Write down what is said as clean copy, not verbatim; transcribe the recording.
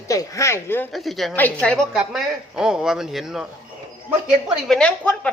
ใจหายเลย เอ้ยสิใจ ไปใส่บ่กลับมา โอ้ว่ามันเห็นเนาะ บ่เห็นบ่ได้ไปแนมคนป